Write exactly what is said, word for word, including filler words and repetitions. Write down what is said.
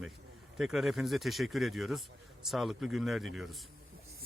Tekrar hepinize teşekkür ediyoruz. Sağlıklı günler diliyoruz.